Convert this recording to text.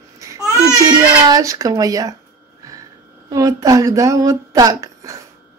Кучеряшка моя. Вот так, да, вот так.